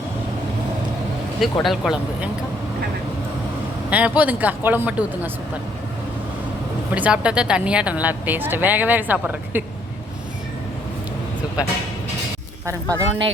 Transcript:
இது குடல் குழம்பு. ஏங்க்கா? ஆ போதுங்கக்கா, குழம்பு மட்டும் ஊற்றுங்க. சூப்பர். இப்படி சாப்பிட்டா தான் தண்ணியாட்டம் நல்லா டேஸ்ட்டு. வேக வேக சாப்பிட்றதுக்கு சூப்பர். பாருங்க, 11.